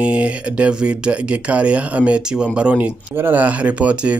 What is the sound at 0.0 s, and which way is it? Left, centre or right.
Speech, right.